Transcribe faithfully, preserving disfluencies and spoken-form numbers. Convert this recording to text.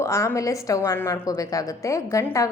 ಆಮೇಲೆ stove on ಮಾಡ್ಕೋಬೇಕಾಗುತ್ತೆ. ಗಂಟಾಗ.